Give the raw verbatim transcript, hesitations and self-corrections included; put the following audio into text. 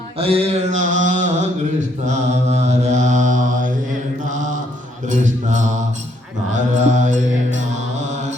Narayana Krishna Narayana Krishna Narayana.